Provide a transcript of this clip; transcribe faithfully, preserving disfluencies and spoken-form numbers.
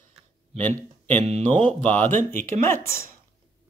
Men ennå var den ikke mett.